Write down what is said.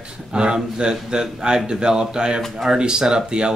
That I've developed. I have already set up the